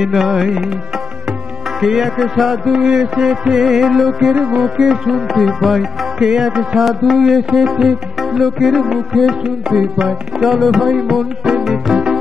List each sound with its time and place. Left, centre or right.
0.0 s music: centre
1.8 s music: centre
2.7 s music: centre
4.4 s music: right
4.6 s music: centre
6.2 s music: centre
6.8 s music: centre
9.4 s music: centre
10.0 s music: centre